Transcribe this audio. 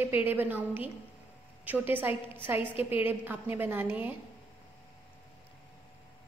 पेड़े बनाऊंगी। छोटे साइज़ के पेड़े आपने बनाने हैं।